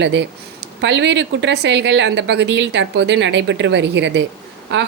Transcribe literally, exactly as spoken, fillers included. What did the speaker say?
பல்வேறு குற்ற செயல்கள் அந்த பகுதியில் தற்போது நடைபெற்று வருகிறது.